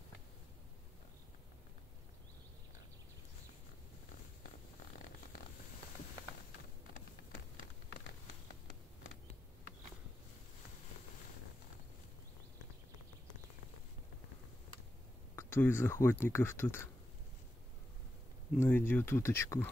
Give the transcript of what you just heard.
Кто из охотников тут найдет уточку?